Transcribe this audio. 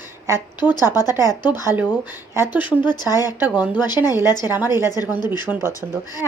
এত চা পাতাটা এত ভালো, এত সুন্দর চায়ে একটা গন্ধ আসে না এলাচের, আমার এলাচের গন্ধ ভীষণ পছন্দ।